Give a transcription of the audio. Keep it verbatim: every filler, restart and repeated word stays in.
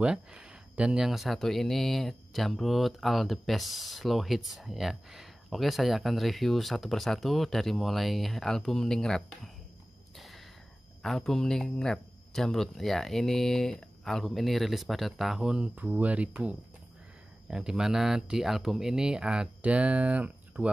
Dan yang satu ini Jamrud All the Best Slow Hits ya. Oke, saya akan review satu persatu dari mulai album Ningrat. Album Ningrat Jamrud ya, ini album ini rilis pada tahun dua ribu, yang dimana di album ini ada dua.